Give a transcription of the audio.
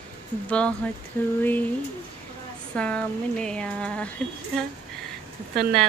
बहुत हुई, सामने आ। तो।